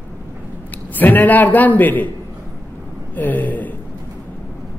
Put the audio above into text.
Senelerden beri.